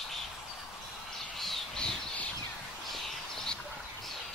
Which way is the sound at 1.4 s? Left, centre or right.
Centre.